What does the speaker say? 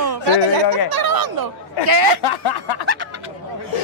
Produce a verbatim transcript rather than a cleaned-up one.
Espérate, ¿ya esto está grabando? ¿Qué?